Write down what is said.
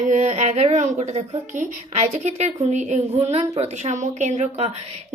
11 অঙ্কটা দেখো কি, আয়তক্ষেত্রের ঘূর্ণন প্রতিসাম্য কেন্দ্র।